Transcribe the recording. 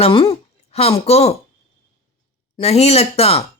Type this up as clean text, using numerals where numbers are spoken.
హమ్కో నహీ లగ్తా.